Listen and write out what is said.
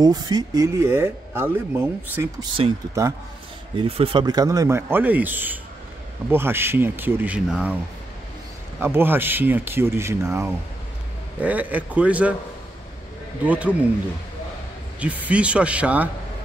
Wolf, ele é alemão 100%, tá? Ele foi fabricado na Alemanha. Olha isso. A borrachinha aqui original. A borrachinha aqui original. É coisa do outro mundo. Difícil achar.